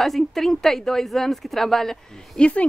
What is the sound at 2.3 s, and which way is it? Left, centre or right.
Speech, centre.